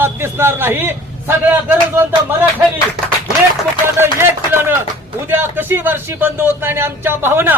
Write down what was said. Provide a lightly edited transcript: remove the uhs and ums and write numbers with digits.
दिसणार नाही. सगळ्या गरजवंत मराठ्यांनी एक मुखानं, एक दिलानं उद्या कशी बार्शी बंद होत नाही आणि आमच्या भावना.